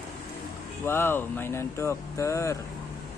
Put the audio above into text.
Wow, mainan dokter.